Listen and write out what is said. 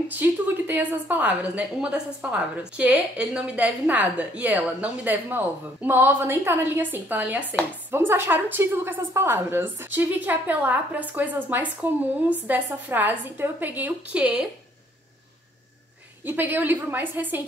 Título que tem essas palavras, né? Uma dessas palavras. Que ele não me deve nada. E ela não me deve uma ova. Uma ova nem tá na linha 5, tá na linha 6. Vamos achar um título com essas palavras. Tive que apelar para as coisas mais comuns dessa frase, então eu peguei o que e peguei o livro mais recente.